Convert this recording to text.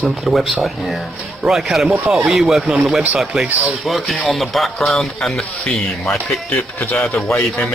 Them for the website. Yeah. Right, Callum, what part were you working on the website, please? I was working on the background and the theme. I picked it because I had a wave image.